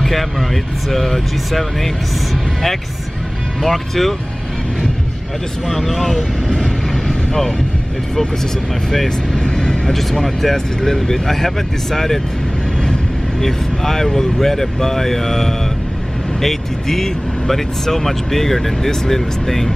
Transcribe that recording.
Camera, it's G7X Mark II. I just want to know, oh, it focuses on my face. I just want to test it a little bit. I haven't decided if I will rather buy a 80D, but it's so much bigger than this little thing.